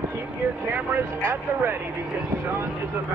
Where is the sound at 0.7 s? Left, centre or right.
Right.